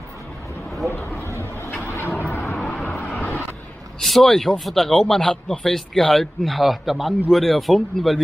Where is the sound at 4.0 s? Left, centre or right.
Centre.